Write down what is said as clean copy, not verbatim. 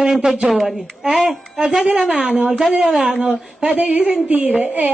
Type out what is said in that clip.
Veramente giovani, eh? Alzate la mano, fatevi sentire.